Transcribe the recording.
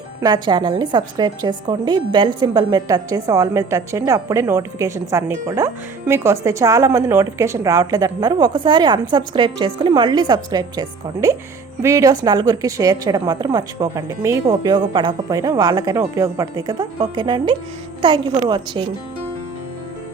నా ఛానల్ని సబ్స్క్రైబ్ చేసుకోండి. బెల్ సింబల్ మీద టచ్ చేసి ఆల్ మీద టచ్ చేయండి. అప్పుడే నోటిఫికేషన్స్ అన్నీ కూడా మీకు వస్తాయి. చాలామంది నోటిఫికేషన్ రావట్లేదు అంటున్నారు. ఒకసారి అన్సబ్స్క్రైబ్ చేసుకుని మళ్ళీ సబ్స్క్రైబ్ చేసుకోండి. వీడియోస్ నలుగురికి షేర్ చేయడం మాత్రం మర్చిపోకండి. మీకు ఉపయోగపడకపోయినా వాళ్ళకైనా ఉపయోగపడతాయి కదా. ఓకేనా అండి? Thank you for watching.